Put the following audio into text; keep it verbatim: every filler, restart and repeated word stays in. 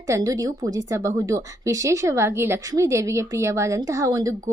ತಂದು ನೀವು ಪೂಜಿಸಬಹುದು. ವಿಶೇಷವಾಗಿ ಲಕ್ಷ್ಮೀ ದೇವಿಗೆ ಪ್ರಿಯವಾದಂತಹ ಒಂದು.